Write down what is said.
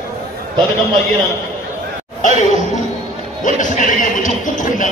Kaga nan ma yana arewa huɗu wanda suka rage mutum uku nan.